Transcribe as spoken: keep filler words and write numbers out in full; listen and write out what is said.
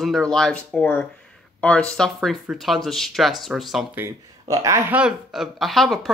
In their lives or are suffering through tons of stress or something. Like I have a, I have a